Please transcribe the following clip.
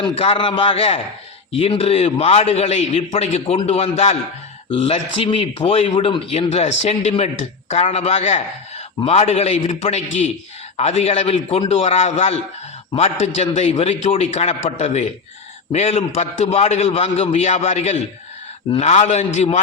காரணமாக இன்று மாடுகளை விற்பனைக்கு கொண்டு வந்தால் லட்சுமி போய்விடும் என்ற சென்டிமெண்ட் காரணமாக மாடுகளை விற்பனைக்கு அதிக அளவில் கொண்டு வராததால் மாட்டுச்சந்தை வெறிச்சோடி காணப்பட்டது. மேலும் 10 மாடுகள் வாங்கும் வியாபாரிகள் 4-5.